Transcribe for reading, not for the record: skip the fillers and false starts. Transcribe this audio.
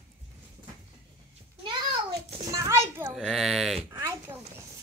No, it's my building. Hey. I built it.